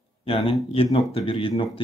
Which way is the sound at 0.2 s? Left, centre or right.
Left.